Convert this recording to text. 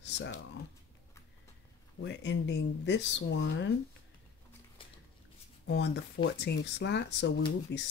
So we're ending this one on the 14th slot, so we will be